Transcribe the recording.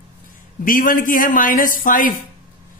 B1 की है -5।